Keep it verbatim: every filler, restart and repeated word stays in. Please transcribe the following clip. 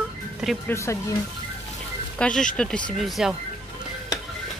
три плюс один. Скажи, что ты себе взял.